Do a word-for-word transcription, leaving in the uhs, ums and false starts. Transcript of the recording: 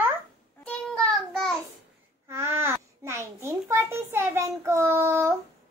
अगस्त। हाँ, nineteen forty seven को।